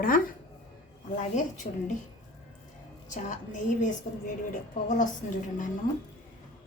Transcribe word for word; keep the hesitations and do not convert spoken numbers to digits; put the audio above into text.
అలాగే చూడండి, చా నెయ్యి వేసుకొని వేడి వేడి పొగలు వస్తుంది చూడండి అన్నము.